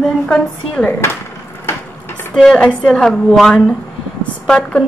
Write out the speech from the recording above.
Then concealer. I still have one spot.